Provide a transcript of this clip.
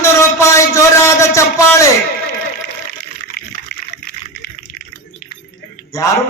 ರೂಪಾಯಿ ಜೋರಾದ ಚಪ್ಪಾಳೆ. ಯಾರು?